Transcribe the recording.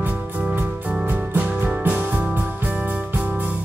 (no speech)